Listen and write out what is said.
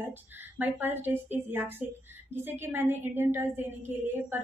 My first dish is yaksik, जिसे कि मैंने इंडियन टच देने के लिए पर।